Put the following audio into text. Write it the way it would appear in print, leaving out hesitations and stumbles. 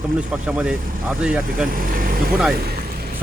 Communist पक्षामध्ये आजही या ठिकाणी टिकून आहे.